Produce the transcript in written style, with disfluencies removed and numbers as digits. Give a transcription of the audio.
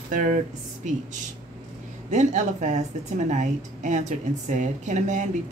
Third speech. Then Eliphaz the Temanite answered and said, Can a man be